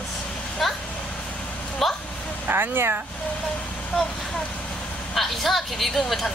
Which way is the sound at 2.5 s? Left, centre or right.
Right.